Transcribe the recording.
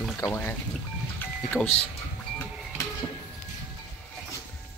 Cầu An. Because.